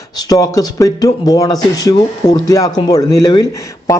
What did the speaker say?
stock സ്പ്ലിറ്റും bonus ഇഷ്യൂവും പൂർത്തിയാക്കുമ്പോൾ നിലവിൽ